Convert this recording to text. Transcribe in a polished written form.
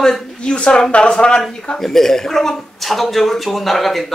이웃 사랑, 나라 사랑 아닙니까? 네. 그러면 자동적으로 좋은 나라가 된다.